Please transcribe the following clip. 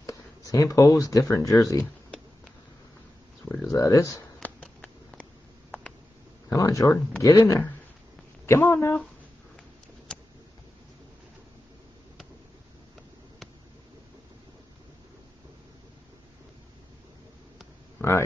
Same pose, different jersey. As weird as that is. Come on, Jordan. Get in there. Come on now. All right.